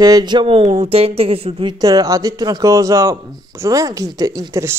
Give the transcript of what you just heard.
C'è, diciamo, un utente che su Twitter ha detto una cosa, secondo me anche interessante.